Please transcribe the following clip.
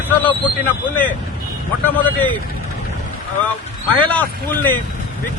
లో పుట్టిన పూలే మొట్టమొదటి మహిళా స్కూల్ని.